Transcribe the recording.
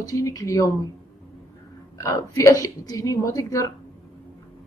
روتينك اليومي. في أشياء أنت هني ما تقدر.